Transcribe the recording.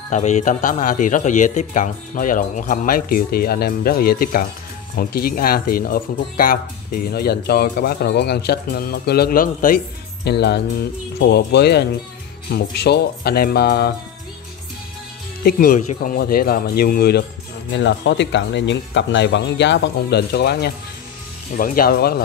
Tại vì 88A thì rất là dễ tiếp cận, nó dao động cũng hai mấy triệu thì anh em rất là dễ tiếp cận. Còn 99A thì nó ở phân khúc cao, thì nó dành cho các bác nào có ngân sách nó cứ lớn lớn một tí, nên là phù hợp với một số anh em ít người chứ không có thể là mà nhiều người được, nên là khó tiếp cận. Nên những cặp này vẫn giá vẫn ổn định cho các bác nha, vẫn giao cho các bác là.